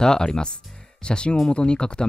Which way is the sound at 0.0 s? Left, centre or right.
Centre.